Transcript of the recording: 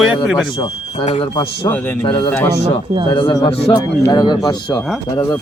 4500, 4500, 4500, 4500, 4500, 4000।